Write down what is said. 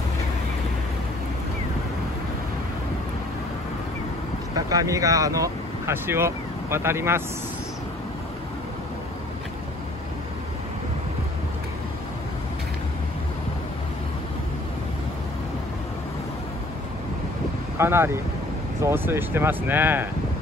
北上川の橋を渡ります。かなり増水してますね。